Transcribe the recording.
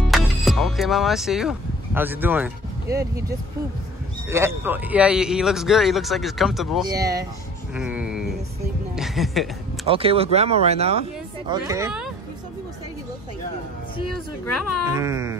Okay, Mama, I see you. How's he doing? Good. He just pooped. Yeah, he looks good. He looks like he's comfortable. Yeah. He's asleep now. Okay, with Grandma right now. Yes, okay. Grandma. Some people say he looks like you. She was with Grandma.